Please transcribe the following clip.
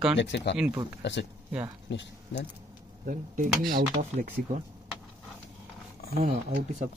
Lexicon. Input. That's it. Yeah. Next. Then taking out of lexicon. No, out is up.